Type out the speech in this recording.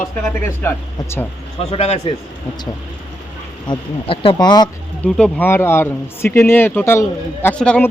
10 টাকা থেকে স্টার্ট। আচ্ছা। 600 টাকা শেষ। আচ্ছা, আর একটা বাঁক, দুটো ভাঁড় আর শিকে নিয়ে টোটাল 100 টাকার মধ্যে।